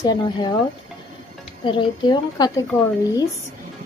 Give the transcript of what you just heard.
Yan o, health. Pero ito yung categories.